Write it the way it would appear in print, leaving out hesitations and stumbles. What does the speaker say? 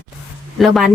แล้วบาด